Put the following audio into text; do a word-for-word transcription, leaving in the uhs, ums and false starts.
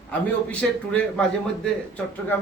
আমি অফিসের ট্যুরে মাঝে মধ্যে চট্টগ্রাম।